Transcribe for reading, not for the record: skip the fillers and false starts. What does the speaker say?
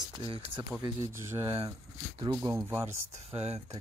Chcę powiedzieć, że drugą warstwę te